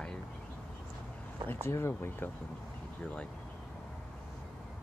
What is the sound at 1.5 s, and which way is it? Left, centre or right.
Speech, left.